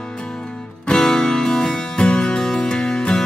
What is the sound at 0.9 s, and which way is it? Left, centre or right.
Music, centre.